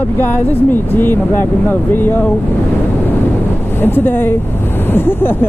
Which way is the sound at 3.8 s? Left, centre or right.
Left.